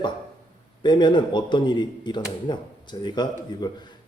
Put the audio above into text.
빼면은 어떤 일이 일어나냐면요. 자, 얘가 이걸